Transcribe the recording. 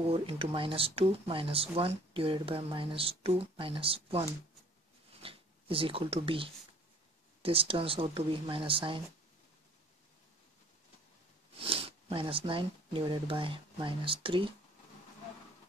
4 into minus 2 minus 1 divided by minus 2 minus 1 is equal to b. This turns out to be minus 9 minus 9 divided by minus 3.